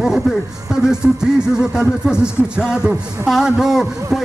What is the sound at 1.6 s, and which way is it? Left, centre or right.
Speech, centre.